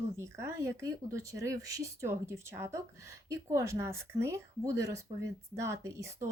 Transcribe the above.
Чоловіка, який удочерив шістьох дівчаток, і кожна з книг буде розповідати історію.